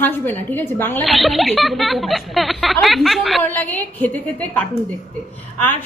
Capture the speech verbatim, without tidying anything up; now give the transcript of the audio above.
হাসবে না, ঠিক আছে? বাংলা কার্টুন আমি দেখি বলে কেউ হাসবে না। আমার ভীষণ ভালো লাগে খেতে খেতে কার্টুন দেখতে। আর।